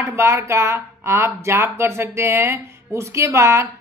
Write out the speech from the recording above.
बार का आप जाप कर सकते हैं। उसके बाद।